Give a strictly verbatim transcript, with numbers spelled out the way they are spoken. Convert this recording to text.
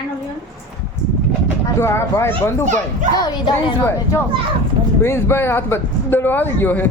તો આ ભાઈ બંધુભાઈ, પ્રિન્સભાઈ, પ્રિન્સભાઈ હાથમાં દડો આવી ગયો છે.